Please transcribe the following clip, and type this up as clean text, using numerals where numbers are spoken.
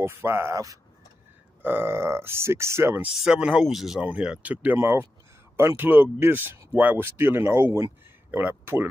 5, 6, 7, 7 hoses on here. Took them off, unplugged this while it was still in the old one, and when I pull it